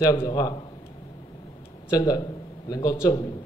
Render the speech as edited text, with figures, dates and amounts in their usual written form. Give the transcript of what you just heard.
这样子的话，真的能够证明。